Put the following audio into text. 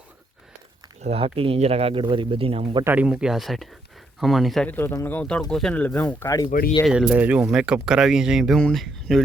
હવે હાકલી જરાક આગળ વળી બધીને આમ વટાડી મૂકી આ સાઈડ, અમાની સાઈડ. મિત્રો, તમને કહું, તડકો છે ને એટલે ભેહું કાળી પડી જાય છે, એટલે જો મેકઅપ કરાવીએ છીએ ભેહુંને. જોઈ.